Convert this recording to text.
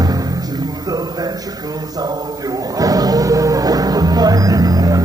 To the ventricles of your heart.